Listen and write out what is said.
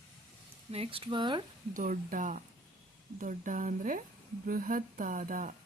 Next word ದೊಡ್ಡ. ದೊಡ್ಡ ಅಂದರೆ ಬೃಹತ್ತಾದ.